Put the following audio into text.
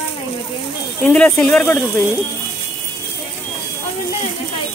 ఇందులో సిల్వర్ కూడా చూపింది.